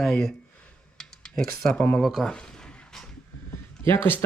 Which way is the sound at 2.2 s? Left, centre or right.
Left.